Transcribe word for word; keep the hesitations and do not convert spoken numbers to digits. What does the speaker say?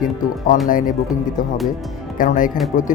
কিন্তু অনলাইনে বুকিং দিতে হবে, কেননা এখানে প্রতি।